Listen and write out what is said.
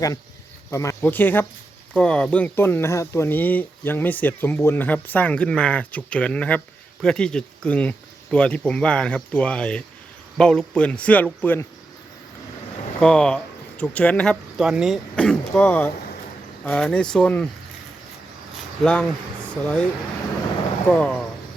กัน ประมาณโอเคครับ ก็เบื้องต้นนะฮะตัวนี้ยังไม่เสร็จสมบูรณ์นะครับ สร้างขึ้นมาฉุกเฉินนะครับ เพื่อที่จะกึงตัวที่ผมว่านะครับ ตัวไอ้เบ้าลูกปืนเสื้อลูกปืน ก็ฉุกเฉินนะครับ ตอนนี้ ก็ ในโซน รางสไลด์ ก็